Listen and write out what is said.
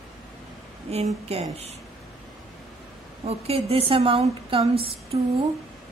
In cash. Okay, this amount comes to